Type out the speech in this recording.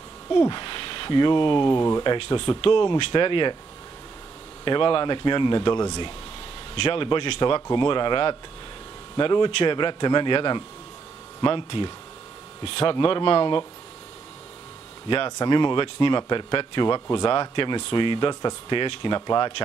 Uf, ju, e što su to mušterije, e vala nek mi oni ne dolazi. Želi Bože što ovako moram radit. Naručio je, brate, meni jedan mantil. I sad normalno, ja sam imao već s njima peripetiju, ovako zahtjevni su i dosta su teški na plaćanje.